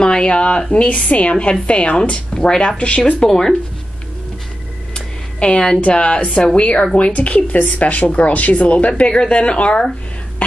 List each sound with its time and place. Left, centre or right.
0.0 s speech: left
0.8 s speech: left; by 3.5 s centre
4.9 s a sound: left
5.8 s speech: left
9.1 s speech: left